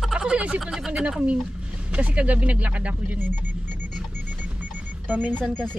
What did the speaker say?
Ako sinisipon-sipon din ako kasi kagabi naglakad ako dyan eh. Paminsan kasi.